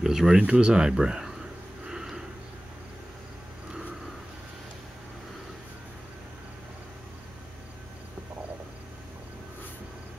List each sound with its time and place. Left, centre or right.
0.0 s speech: centre
0.4 s speech: centre
1.9 s a sound: centre